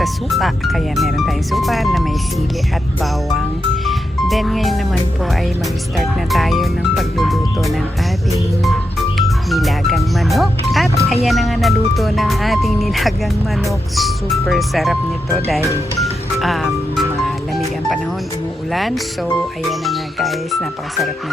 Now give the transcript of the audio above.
Suka. Kaya meron tayong suka na may sili at bawang. Then ngayon naman po ay mag-start na tayo ng pagluluto ng ating nilagang manok. At ayan na nga, naluto ng ating nilagang manok. Super sarap nito dahil malamig ang panahon, umuulan. So ayan na nga guys, napakasarap.